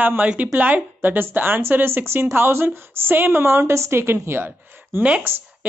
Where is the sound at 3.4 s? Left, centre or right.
Right.